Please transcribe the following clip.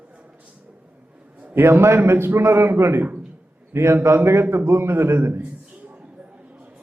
ఈ అమ్మాయిని మెచ్చుకున్నారనుకోండి, నీ అంత అందగత్తె భూమి మీద లేదని.